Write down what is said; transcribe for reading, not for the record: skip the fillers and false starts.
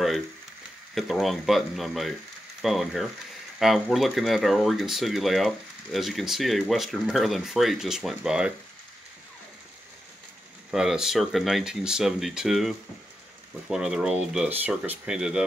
I hit the wrong button on my phone here. We're looking at our Oregon City layout. As you can see, a Western Maryland freight just went by. About a circa 1972 with one of their old circus painted up.